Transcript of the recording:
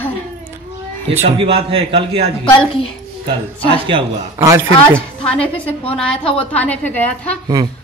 ये कब की बात है? कल की आज की? कल की। कल। आज क्या हुआ? आज फिर आज थाने पे से फोन आया था, वो थाने पे गया था।